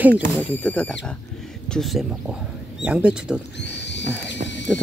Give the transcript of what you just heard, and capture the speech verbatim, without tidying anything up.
케일은 요즘 뜯어다가 주스해 먹고, 양배추도 뜯어.